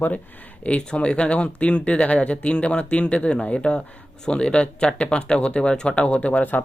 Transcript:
পারে। এই সময় এখানে দেখুন তিনটে দেখা যাচ্ছে, তিনটে মানে তিনটেতে নয়, এটা 4টে 5টা হতে পারে, 6টাও হতে পারে, 7।